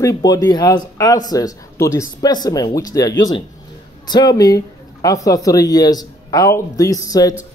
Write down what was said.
Everybody has access to the specimen which they are using. Tell me, after 3 years, how this set.